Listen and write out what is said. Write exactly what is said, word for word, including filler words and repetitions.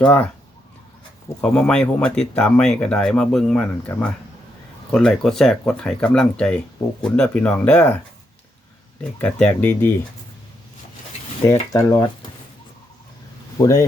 จอ ผู้เขามาใหม่ผู้มาติดตามใหม่ก็ได้มาเบิ่งมานั่นก็มา กดไลค์กดแชร์กดให้กำลังใจผู้คุณเด้อพี่น้องเด้อ เด็กกระแตกดีๆ แตกตลอด ผู้ใด